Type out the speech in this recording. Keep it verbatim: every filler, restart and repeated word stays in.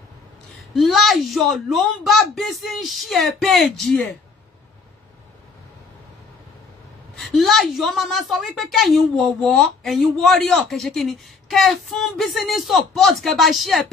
Láyọ̀ ló ń bá Bísí ń share page ẹ̀. Láyọ̀ máa ma sọ wípé kẹ́yìn wọ̀wọ́, ẹ̀yin warrior, kẹ́ ṣe kí ni, kẹ́ fún Bísí ní support, kẹ́ bá share.